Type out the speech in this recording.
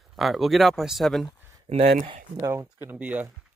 All right, we'll get out by 7, and then, you know, it's going to be a